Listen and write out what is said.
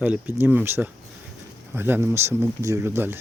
Далі піднімемося, глянемо саму будівлю далі.